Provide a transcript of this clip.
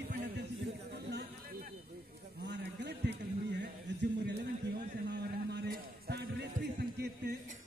और गलत टेकल हुई है जुमुर 11 की ओर से और हमारे थर्ड रेफरी संकेत।